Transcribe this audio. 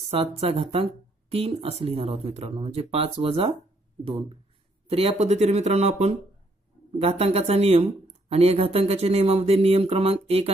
7चा घातांक 3 असं लिहिणार आहोत मित्रांनो, म्हणजे 5 वजा 2. तर या पद्धतीने मित्रांनो आपण घातांकाचा नियम आणि या घातांकाच्या नियमामध्ये नियम क्रमांक 1.